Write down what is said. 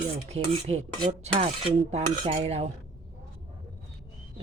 ปรี้ยวเค็มเผ็ดรสชาติปรุงตามใจเรา